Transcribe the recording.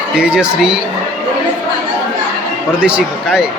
तेजश्री परदेशी काय?